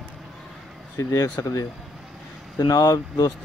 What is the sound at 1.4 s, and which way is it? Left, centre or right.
Speech, left.